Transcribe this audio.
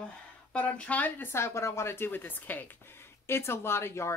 But I'm trying to decide what I want to do with this cake. It's a lot of yarn.